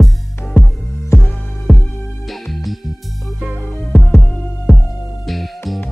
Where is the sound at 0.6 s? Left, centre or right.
Left.